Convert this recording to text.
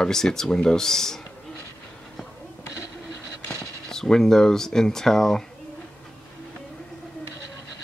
Obviously it's Windows. It's Windows, Intel.